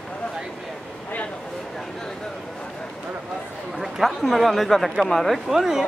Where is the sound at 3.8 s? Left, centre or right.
Centre.